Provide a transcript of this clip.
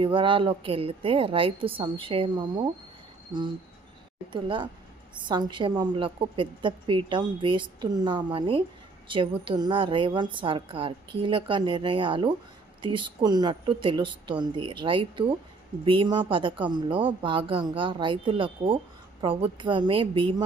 వివరాల్లోకెళితే రైతుల సంక్షేమంకు పెద్దపీట వేస్తున్నామని చెబుతున్న రేవంత్ సర్కార్ కీలక నిర్ణయాలు తీసుకున్నట్టు తెలుస్తోంది. రైతు బీమా పథకంలో భాగంగా రైతులకు ప్రభుత్వమే బీమా.